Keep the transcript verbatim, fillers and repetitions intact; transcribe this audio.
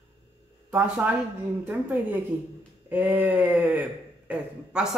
Passagem de, até me perdi aqui. É, é, passagem.